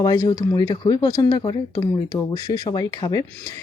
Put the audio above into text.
সবাই যেহেতু মুড়িটা খুবই পছন্দ করে, তো মুড়ি তো অবশ্যই সবাই খাবে।